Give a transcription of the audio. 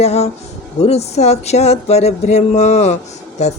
గురు సాక్షాత్ పరబ్రహ్మ.